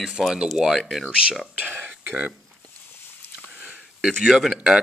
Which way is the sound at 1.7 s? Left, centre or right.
Right.